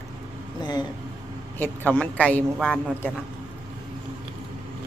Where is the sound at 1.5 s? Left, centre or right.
Centre.